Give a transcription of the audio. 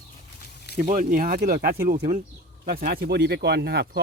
ที่บ่นี่ครับจะเลือกตัดที่ลูกที่มันลักษณะที่บ่ดีไปก่อนนะครับ